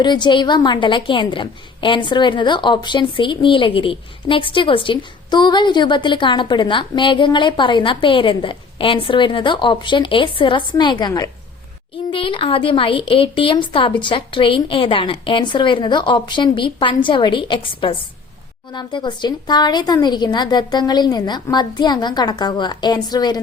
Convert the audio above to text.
ഒരു ജൈവ മണ്ഡല കേന്ദ്രം? ആൻസർ വരുന്നത് option C Nilgiri. Next question, തൂവൽ രൂപത്തിൽ കാണപ്പെടുന്ന മേഘങ്ങളെ പറയുന്ന പേരെന്ത്? ആൻസർ വരുന്നത് option A cirrus മേഘങ്ങൾ. ഇന്ത്യയിൽ ആദ്യമായി ATM സ്ഥാപിച്ച ട്രെയിൻ ഏതാണ്? ആൻസർ വരുന്നത് option B Panchavadi express. മൂന്നാമത്തെ ക്വസ്റ്റ്യൻ, താഴെ തന്നിരിക്കുന്ന ദത്തങ്ങളിൽ നിന്ന് മധ്യാങ്കം കണക്കാക്കുക. ആൻസർ വരുന്നത്